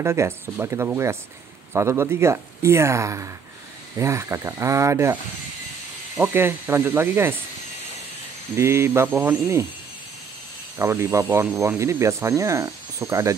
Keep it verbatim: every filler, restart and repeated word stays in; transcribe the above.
Ada guys. Coba kita buka guys. Satu, dua, tiga. Iya. Ya, kagak ada. Oke, lanjut lagi guys. Di bawah pohon ini. Kalau di bawah pohon-pohon gini biasanya suka ada.